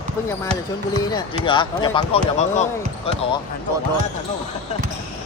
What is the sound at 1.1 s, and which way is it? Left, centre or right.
Speech, centre.